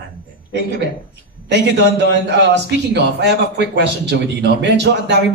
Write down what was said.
Thank you, Ben. Thank you, Don Don. Speaking of, I have a quick question, Jodi. No? Medyo ang dami.